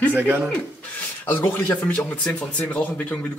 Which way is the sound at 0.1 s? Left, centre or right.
Right.